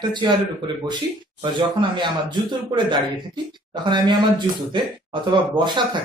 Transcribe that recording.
চেয়ারের উপরে বসি বা যখন আমি আমার জুতোর উপরে দাঁড়িয়ে থাকি, তখন আমি আমার জুতোতে অথবা বসা থাকি।